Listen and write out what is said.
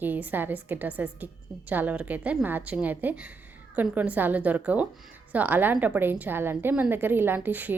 శారీస్కి, డ్రెస్సెస్కి చాలా వరకు అయితే మ్యాచింగ్ అయితే కొన్ని కొన్నిసార్లు దొరకవు. సో అలాంటప్పుడు ఏం చేయాలంటే మన దగ్గర ఇలాంటి.